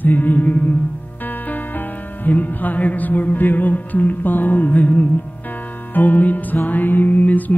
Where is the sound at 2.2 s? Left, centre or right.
Left.